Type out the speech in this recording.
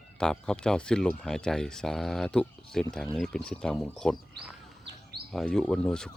ตราบข้าพเจ้าสิ้นลมหายใจสาธุเส้นทางนี้เป็นเส้นทางมงคล อายุวัณโณสุข